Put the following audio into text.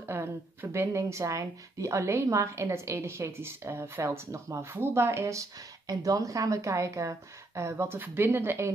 Een verbinding zijn die alleen maar in het energetisch veld nog maar voelbaar is. En dan gaan we kijken wat de verbindende